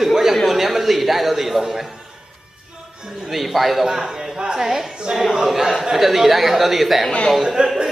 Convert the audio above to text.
ถึงว่าอย่างตัวเนี้ยมันหรี่ได้เราหรี่ลงไหม หรี่ไฟลง ใช่ ตัวเนี้ยมันจะหรี่ได้ไงเราหรี่แสงมันลง